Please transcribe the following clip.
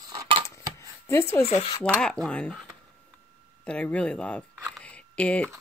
This was a flat one that I really love. It